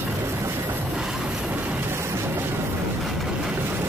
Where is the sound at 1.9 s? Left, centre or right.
Right.